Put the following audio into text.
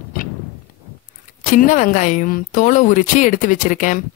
சின்ன வெங்காயம் தோலை உரிச்சு எடுத்து வச்சிருக்கேன்.